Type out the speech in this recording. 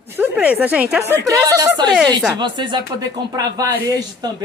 Surpresa, gente. É surpresa, Porque olha só, gente, surpresa. vocês vão poder comprar varejo também.